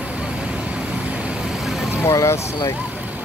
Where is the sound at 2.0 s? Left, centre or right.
Left.